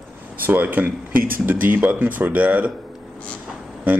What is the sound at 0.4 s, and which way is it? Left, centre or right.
Speech, right.